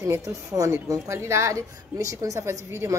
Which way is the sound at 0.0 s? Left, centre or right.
Right.